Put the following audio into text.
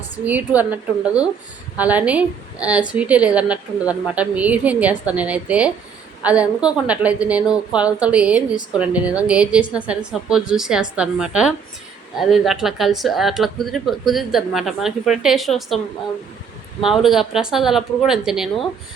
Sweet అన్నట్టు ఉండదు, అలానే స్వీటే లేదన్నట్టు ఉండదు అనమాట. మీడియంగా వేస్తాను నేనైతే. అది అనుకోకుండా అట్లయితే నేను కొలతలు ఏం తీసుకోనండి, నిజంగా ఏది చేసినా సరే సపోజ్ చూసి వేస్తాను అనమాట. అది అట్లా కలిసి అట్లా కుదిరిద్ది అనమాట. మనకి ఇప్పుడు టేస్ట్ వస్తాం. మామూలుగా ప్రసాదాలు అప్పుడు కూడా అంతే, నేను.